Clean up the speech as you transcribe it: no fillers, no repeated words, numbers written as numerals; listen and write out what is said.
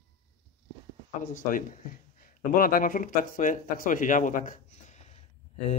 Ale zostawimy. No bo ona tak na początku tak sobie siedziała, bo tak.